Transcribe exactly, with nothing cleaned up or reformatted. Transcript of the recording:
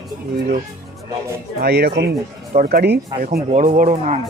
এই আর এরকম তরকারি, এরকম বড় বড় নান।